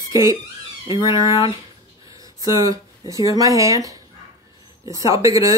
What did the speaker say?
Escape and run around. So, here's my hand. This is how big it is.